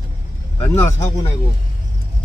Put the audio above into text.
맨날 사고 내고.